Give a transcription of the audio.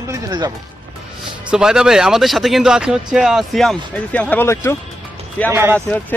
যাবো। So by the way আমাদের সাথে কিন্তু আছে হচ্ছে সিয়াম। এই যে সিয়াম, হাই বলো একটু। সিয়াম আর আছে হচ্ছে।